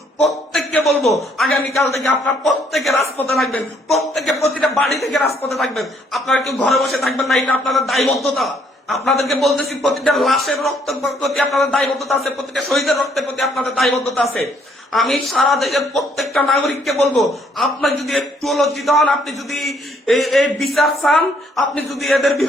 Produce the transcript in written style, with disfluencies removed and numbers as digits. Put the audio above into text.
প্রত্যেককে বলবো, আগামীকাল থেকে আপনারা প্রত্যেকে রাজপথে থাকবেন, প্রত্যেকে প্রতিটা বাড়ি থেকে রাজপথে থাকবেন। আপনারা কেউ ঘরে বসে থাকবেন না, এটা আপনাদের দায়বদ্ধতা। আপনাদেরকে বলতেছি, প্রতিটা লাশের রক্তের প্রতি আপনাদের দায়বদ্ধতা আছে, প্রতিটা শহীদের রক্তের প্রতি আপনাদের দায়বদ্ধতা আছে। আমি সারা দেশের প্রত্যেকটা নাগরিককে বলবো, আপনার যদি একটু লজ্জিত হন, আপনি যদি এই বিচার চান, আপনি যদি এদের